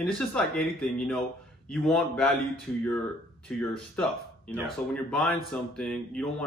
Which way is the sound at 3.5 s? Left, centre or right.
Centre.